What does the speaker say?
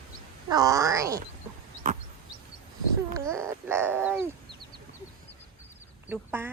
น้อย เงืดเลย ดูป้า